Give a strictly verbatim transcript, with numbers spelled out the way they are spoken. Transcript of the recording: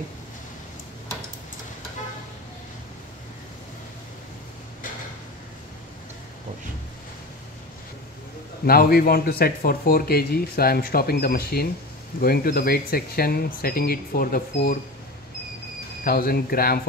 Now we want to set for four kilograms, so I am stopping the machine, going to the weight section, setting it for the four thousand gram.